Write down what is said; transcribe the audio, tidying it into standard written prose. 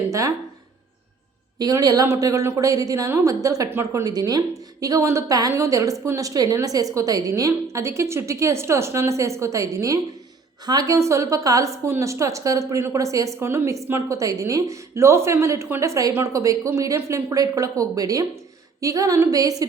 ಅಂತ. ಈಗ ನೋಡಿ, ಎಲ್ಲ ಮೊಟ್ಟೆಗಳನ್ನೂ ಕೂಡ ಈ ರೀತಿ ನಾನು ಮಧ್ಯದಲ್ಲಿ ಕಟ್ ಮಾಡ್ಕೊಂಡಿದ್ದೀನಿ. ಈಗ ಒಂದು ಪ್ಯಾನ್ಗೆ ಒಂದು 2 ಸ್ಪೂನಷ್ಟು ಎಣ್ಣೆನ ಸೇರಿಸ್ಕೋತಾ ಇದ್ದೀನಿ. ಅದಕ್ಕೆ ಚಿಟಿಕೆಯಷ್ಟು ಅರಿಶಿನ ಸೇರಿಸ್ಕೋತಾ ಇದ್ದೀನಿ. ಹಾಗೆ ಒಂದು ಸ್ವಲ್ಪ ಕಾಲು ಸ್ಪೂನ್ನಷ್ಟು ಅಚ್ಕಾರದ ಪುಡಿನೂ ಕೂಡ ಸೇರಿಸ್ಕೊಂಡು ಮಿಕ್ಸ್ ಮಾಡ್ಕೋತಾ ಇದ್ದೀನಿ. ಲೋ ಫ್ಲೇಮಲ್ಲಿ ಇಟ್ಕೊಂಡೆ ಫ್ರೈ ಮಾಡ್ಕೋಬೇಕು, ಮೀಡಿಯಮ್ ಫ್ಲೇಮ್ ಕೂಡ ಇಟ್ಕೊಳ್ಳೋಕೆ ಹೋಗಬೇಡಿ. ಈಗ ನಾನು ಬೇಯಿಸಿ.